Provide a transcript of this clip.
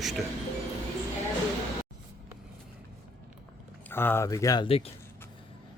Düştü. Abi geldik.